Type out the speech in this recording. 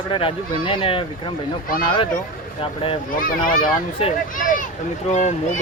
આપણે રાજુભાઈને ને વિક્રમભાઈનો ફોન આવ્યો હતો કે આપણે બ્લોગ બનાવવા જવાનું છે. તો મિત્રો, હું